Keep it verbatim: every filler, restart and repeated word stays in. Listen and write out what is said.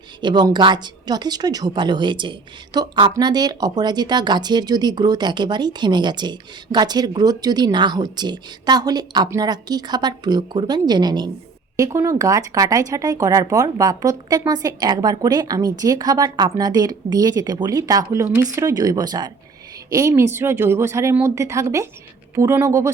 এবং গাছ যথেষ্ট ঝোপালো হয়েছে। তো আপনাদের অপরাজিতা গাছের যদি গ্রোথ একেবারেই থেমে গেছে, গাছের গ্রোথ যদি না হচ্ছে, তাহলে আপনারা কি খাবার প্রয়োগ করবেন জেনে নিন। যে কোনো গাছ কাটাই ছাঁটাই করার পর বা প্রত্যেক মাসে একবার করে আমি যে খাবার আপনাদের দিয়ে যেতে বলি তা হলো মিশ্র জৈব সার। এই মিশ্র জৈব সারের মধ্যে থাকবে পুরনো গোবর।